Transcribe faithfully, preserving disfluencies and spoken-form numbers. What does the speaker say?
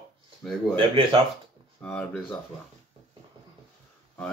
Det går. Det blir saft. Ja, det blir saft, va? Ja.